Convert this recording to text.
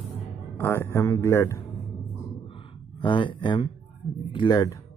I am glad. I am glad.